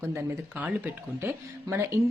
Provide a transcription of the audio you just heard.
దాని మీద కాళ్ళు పెట్టుకుంటే మన